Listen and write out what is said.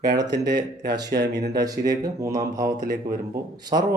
വ്യാഴത്തിന്റെ രാശിയായ മീനൻ രാശിയിലേക്ക് മൂന്നാം ഭാവത്തിലേക്ക് വരുമ്പോൾ സർവ്വ